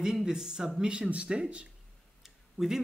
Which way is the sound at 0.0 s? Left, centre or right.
Centre.